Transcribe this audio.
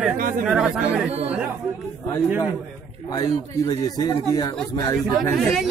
आयु की वजह से इनकी उसमें आयु डिफरेंस है।